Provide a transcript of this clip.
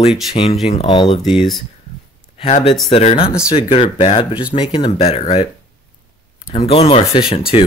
Changing all of these habits that are not necessarily good or bad, but just making them better, right? I'm going more efficient too.